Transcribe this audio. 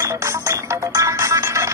(no speech)